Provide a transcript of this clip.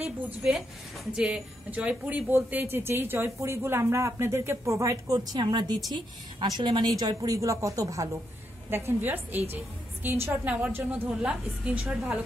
বুঝবেন যে জয়পুরি বলতে যে যেই জয়পুরিগুলো আমরা আপনাদেরকে প্রোভাইড করছি, আমরা দিচ্ছি, আসলে মানে এই জয়পুরিগুলো কত ভালো। দেখেন ভিউয়ার্স, এই যে স্ক্রিনশট নেওয়ার জন্য ধরলাম, স্ক্রিনশট ভালো।